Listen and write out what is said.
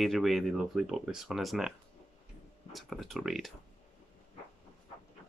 Really, really lovely book, this one, isn't it? Let's have a little read.